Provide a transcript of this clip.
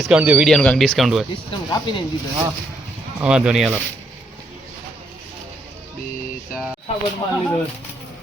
Discount દો, વિડીયોનું કાંઈક discount હોય. ડિસ્કાઉન્ટ કાપીને દીધો. વાંધો નહીં, હાલો. બે ચાર. માલ લીધો.